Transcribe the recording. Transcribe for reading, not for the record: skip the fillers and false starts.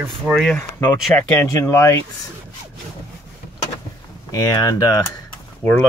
For you, no check engine lights, and we're